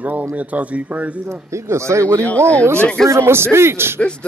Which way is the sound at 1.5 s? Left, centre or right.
Right.